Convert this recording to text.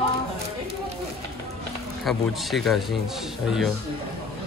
Acabou de chegar, gente. Aí, ó.